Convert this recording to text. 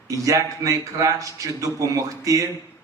Як найкраще допомогти.